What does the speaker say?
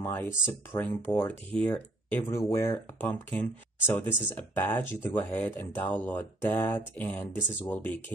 My springboard here, everywhere a pumpkin. So this is a badge. You can go ahead and download that, and this is will be.